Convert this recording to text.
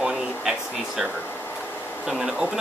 20 XVServer. So I'm going to open